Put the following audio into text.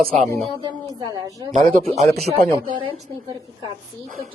Czasami, no. To nie ode mnie zależy. No ale dobrze, ale proszę panią. Do ręcznej weryfikacji, to